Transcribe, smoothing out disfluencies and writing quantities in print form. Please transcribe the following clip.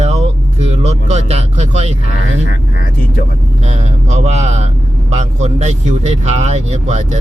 แล้วคือรถก็จะค่อยๆหาย หาที่จอด เพราะว่าบางคนได้คิวท้ายๆอย่างเงี้ยกว่าจะ